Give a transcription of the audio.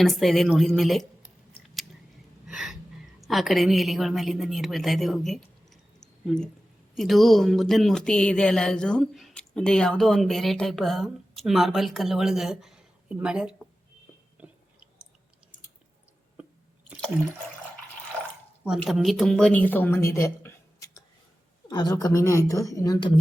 ಅನಿಸ್ತಾ ಇದೆ ನೋಡಿದ ಮೇಲೆ. ಆ ಕಡೆನೂ ಎಲೆಗಳ ಮೇಲಿಂದ ನೀರು ಬೀಳ್ತಾ ಇದೆ ಹೋಗಿ. ಇದು ಬುದ್ಧನ ಮೂರ್ತಿ ಇದೆ ಅಲ್ಲ, ಇದು ಯಾವುದೋ ಒಂದು ಬೇರೆ ಟೈಪ್ ಮಾರ್ಬಲ್ ಕಲ್ಲು ಒಳಗೆ ಇದು ಮಾಡ್ಯಾರ. ಒಂದು ತಮ್ಗಿ ತುಂಬ ನೀರು ತೊಗೊಂಬಂದಿದ್ದೆ, ಆದರೂ ಕಮ್ಮಿನೇ ಆಯಿತು. ಇನ್ನೊಂದು ತಮ್ಗಿ.